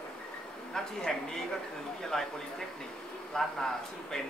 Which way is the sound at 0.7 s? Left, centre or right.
Centre.